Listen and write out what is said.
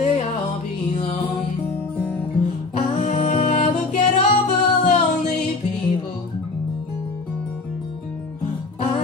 They all belong. I look at all the lonely people.